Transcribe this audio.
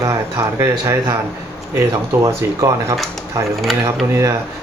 ได้ถ่านก็จะใช้ถ่าน A 2 ตัว 4 ก้อนนะครับถ่านอยู่ตรงนี้นะครับตรงนี้จะ